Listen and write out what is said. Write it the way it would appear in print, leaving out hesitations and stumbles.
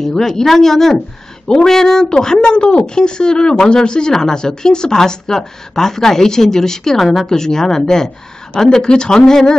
이고요. 1학년은 올해는 또 한 명도 킹스를 원서를 쓰질 않았어요. 킹스 바스가 HND로 쉽게 가는 학교 중에 하나인데, 근데 그 전해는